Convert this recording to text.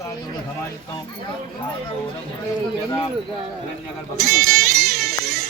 సమాయుక్తం.